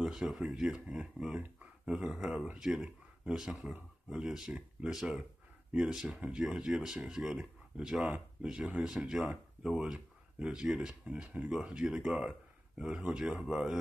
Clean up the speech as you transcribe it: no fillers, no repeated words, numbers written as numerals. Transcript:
John, John, God.